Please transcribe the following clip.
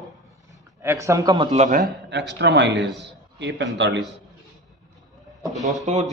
XM का मतलब है extra mileage A45। तो दोस्तों,